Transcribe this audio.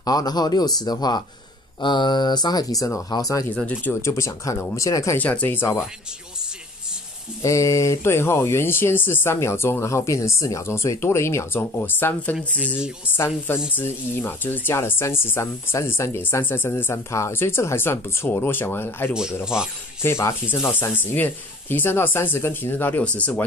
好，然后60的话，伤害提升哦。好，伤害提升就不想看了。我们先来看一下这一招吧。诶，对吼，原先是3秒钟，然后变成4秒钟，所以多了1秒钟哦，1/3嘛，就是加了33.33333%，所以这个还算不错。如果想玩艾德沃德的话，可以把它提升到30，因为提升到30跟提升到60是完。